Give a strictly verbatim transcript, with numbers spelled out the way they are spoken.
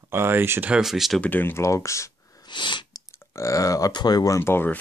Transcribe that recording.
I should hopefully still be doing vlogs. Uh, I probably won't bother if